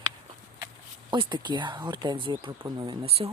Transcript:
Ось такі гортензії пропоную на сьогодні.